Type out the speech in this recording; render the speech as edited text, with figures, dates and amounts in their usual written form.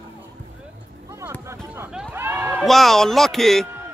Wow, unlucky.